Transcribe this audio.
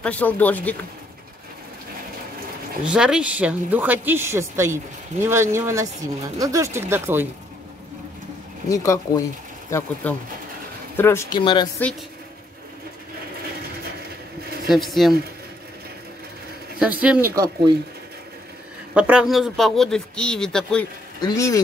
Пошел дождик. Жарище, духотище стоит. Невыносимо. Но дождик такой. Никакой. Так вот он. Трошки моросить. Совсем. Совсем никакой. По прогнозу погоды в Киеве такой ливень.